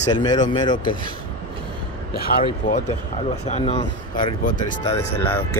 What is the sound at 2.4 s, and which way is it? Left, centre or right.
Speech, left.